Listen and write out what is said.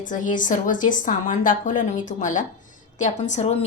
हे सर्व जे सामान दाखवलं ना मी तुम्हाला, ते आपण सर्व.